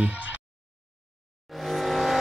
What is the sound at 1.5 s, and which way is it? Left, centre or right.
Vehicle, centre.